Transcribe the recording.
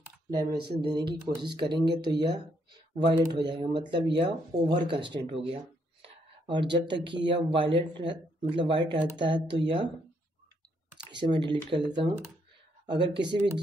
Dimension देने की कोशिश करेंगे तो यह वायलेट हो जाएगा, मतलब यह ओवर कंस्ट्रेंट हो गया। और जब तक कि यह वायलेट मतलब वाइट रहता है तो यह, इसे मैं डिलीट कर देता हूँ। अगर किसी भी